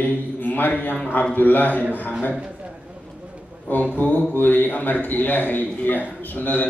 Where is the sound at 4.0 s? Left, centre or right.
Left.